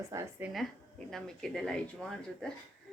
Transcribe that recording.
ಸಾರಿಸ್ತೀನಿ. ಇನ್ನು ಮಿಕ್ಕಿದ್ದೆಲ್ಲ ಯಜಮಾನ್ರದ್ದು.